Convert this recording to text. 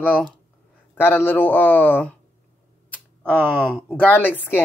Got a little garlic skin.